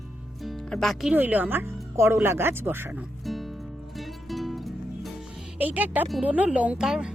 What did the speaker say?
আর বাকি রইল আমার করলা গাছ বসানো। এইটা একটা পুরনো লঙ্কার।